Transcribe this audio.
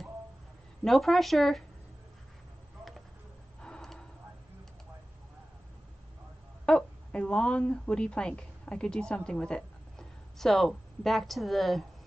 No pressure. Oh, a long woody plank. I could do something with it. So back to the